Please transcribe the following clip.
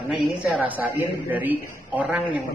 Karena ini saya rasain dari orang yang